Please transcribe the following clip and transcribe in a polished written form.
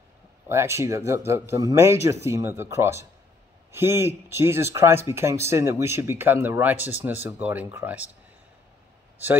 Well, actually, the major theme of the cross. He, Jesus Christ, became sin that we should become the righteousness of God in Christ. So